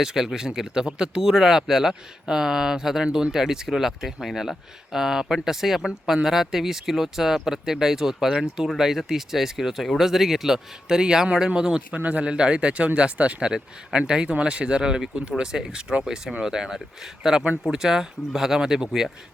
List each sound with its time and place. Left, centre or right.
0.0 s speech: centre
11.9 s speech: right; by 19.0 s centre